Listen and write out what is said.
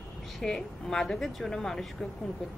সে মাদকের জন্য মানুষকে খুন করতে।